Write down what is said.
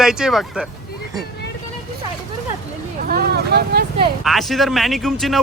जायचे फक्त. मग मस्त आहे. अशी जर मॅनिक्युमची.